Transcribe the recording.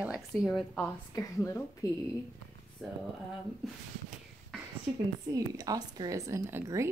Lexi here with Oscar and Little P. So, as you can see, Oscar is in a great